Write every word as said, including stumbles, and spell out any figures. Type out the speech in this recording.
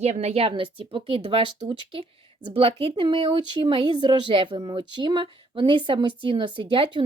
Є в наявності поки два штучки з блакитними очима і з рожевими очима. Вони самостійно сидять. У